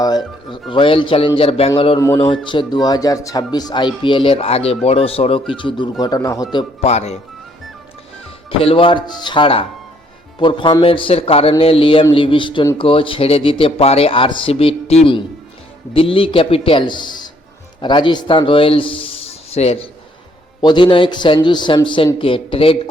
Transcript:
Royal Challengers Bangalore মনে হচ্ছে 2026 আইপিএলের আগে বড় সড়ো কিছু দুর্ঘটনা হতে পারে। খেলোয়াড় ছাড়া পারফরমেন্সের কারণে লিয়াম লিভিংস্টোনকেও ছেড়ে দিতে পারে RCB team. Delhi Capitals Rajasthan রয়্যালসের অধিনায়ক সঞ্জু স্যামসনকে ট্রেড।